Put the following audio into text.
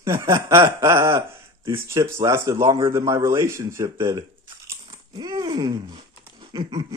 These chips lasted longer than my relationship did. Mmm.